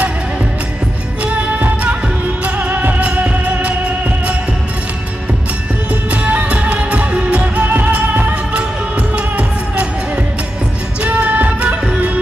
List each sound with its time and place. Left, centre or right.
1.2 s music: right
6.2 s music: right
7.6 s music: right
11.0 s music: right